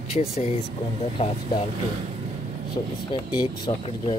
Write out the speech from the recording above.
अच्छे से इसको अंदर हाथ डाल के, सो इसमें एक सॉकेट जो है।